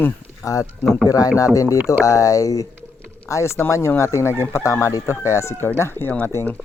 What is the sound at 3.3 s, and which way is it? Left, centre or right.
Speech, left.